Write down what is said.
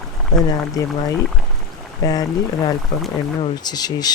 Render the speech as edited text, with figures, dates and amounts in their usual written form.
അതിനാദ്യമായി പാനിൽ ഒരല്പം എണ്ണ ഒഴിച്ച ശേഷം.